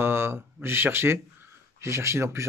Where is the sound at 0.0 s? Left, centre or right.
Right.